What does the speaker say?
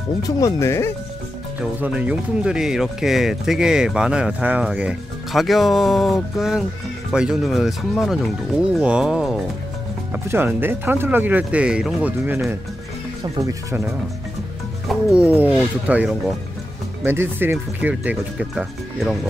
엄청 많네. 자, 우선은 용품들이 이렇게 되게 많아요. 다양하게. 가격은 이 정도면 3만원 정도. 오, 와우, 나쁘지 않은데? 타란툴라 기를 때 이런 거 넣으면은 참 보기 좋잖아요. 오, 좋다. 이런 거 mantis shrimp 키울 때 이거 좋겠다. 이런 거.